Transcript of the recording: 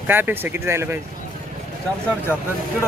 काय अपेक्षा, किती जायला पाहिजे? 4, 4.5.